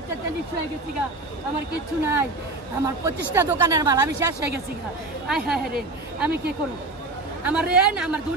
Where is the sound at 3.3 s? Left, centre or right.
Centre.